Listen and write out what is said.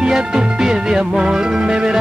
Y a tus pies de amor me verás.